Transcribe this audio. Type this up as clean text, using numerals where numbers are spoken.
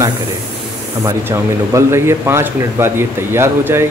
ना करें। हमारी चाउमीन उबल रही है, 5 मिनट बाद ये तैयार हो जाएगी।